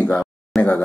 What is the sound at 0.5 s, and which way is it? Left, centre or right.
Speech, centre.